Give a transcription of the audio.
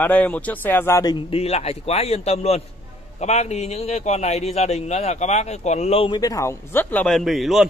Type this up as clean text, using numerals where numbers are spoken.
Ở đây một chiếc xe gia đình đi lại thì quá yên tâm luôn. Các bác đi những cái con này đi gia đình nó là các bác còn lâu mới biết hỏng, rất là bền bỉ luôn.